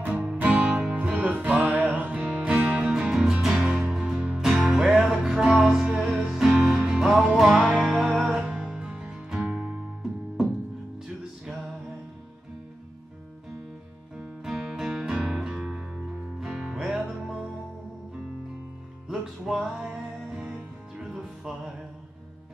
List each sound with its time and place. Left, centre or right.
0.0 s music: right
3.3 s music: centre
11.4 s music: centre
14.1 s music: centre
19.0 s music: centre